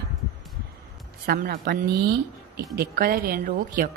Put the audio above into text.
สำหรับวันนี้เด็กๆก็ได้เรียนรู้เกี่ยว